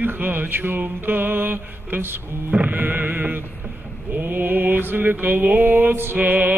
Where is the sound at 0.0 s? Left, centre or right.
Right.